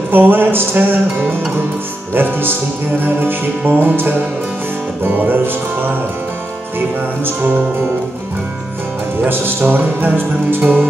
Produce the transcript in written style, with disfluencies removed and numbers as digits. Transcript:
Poets tell, left you sleeping in a cheap motel. The border's quiet, Cleveland's cold. I guess the story has been told.